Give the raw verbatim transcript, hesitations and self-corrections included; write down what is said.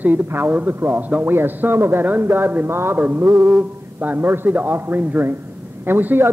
See the power of the cross, don't we? As some of that ungodly mob are moved by mercy to offer him drink. And we see